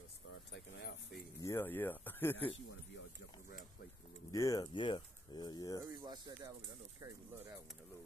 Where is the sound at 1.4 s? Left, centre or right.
Centre.